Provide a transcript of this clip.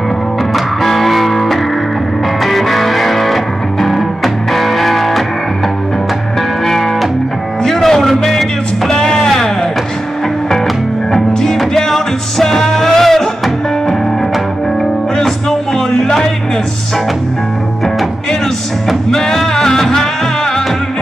You know the man gets black deep down inside. There's no more lightness in his mind.